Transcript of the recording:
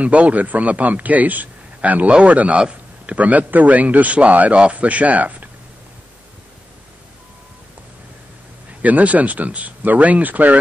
Unbolted from the pump case and lowered enough to permit the ring to slide off the shaft. In this instance, the ring's clearance